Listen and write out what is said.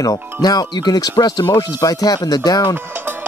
Now, you can express emotions by tapping the down.